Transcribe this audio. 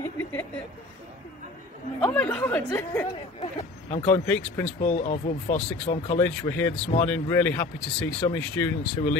Oh my god! I'm Colin Peaks, Principal of Wilberforce Sixth Form College. We're here this morning, really happy to see so many students who are